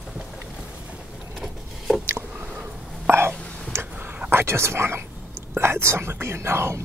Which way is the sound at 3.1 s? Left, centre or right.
Right.